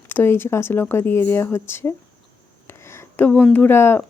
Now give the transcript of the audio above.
তো এই যে কাঁচা লঙ্কা দিয়ে দেওয়া হচ্ছে। তো বন্ধুরা।